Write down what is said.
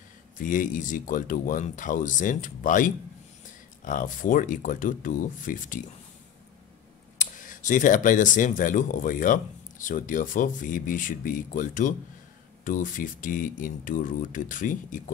VA is equal to 1000 by 4 equal to 250. So if I apply the same value over here, so therefore VB should be equal to 250 into root 3 equal.